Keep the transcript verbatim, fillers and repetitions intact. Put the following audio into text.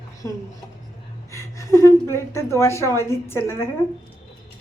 হুম, প্লেটটা দেওয়ার সময় দিচ্ছে না, দেখো।